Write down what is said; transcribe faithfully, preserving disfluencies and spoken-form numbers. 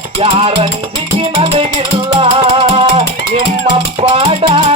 ಯಾರಂಜಿಕೆ ನನಗಿಲ್ಲ ನಿಮ್ಮಪ್ಪ.